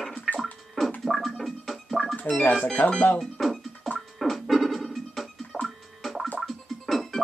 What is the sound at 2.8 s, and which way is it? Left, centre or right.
Speech, left.